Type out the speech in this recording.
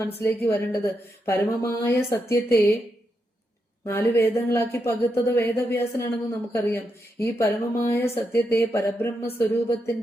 മനസ്സിലേക്ക് വരേണ്ടത്. പരമമായ സത്യത്തെ നാല് വേദങ്ങളാക്കി പകുത്തത് വേദവ്യാസനാണെന്ന് നമുക്കറിയാം. ഈ പരമമായ സത്യത്തെ പരബ്രഹ്മ സ്വരൂപത്തിന്റെ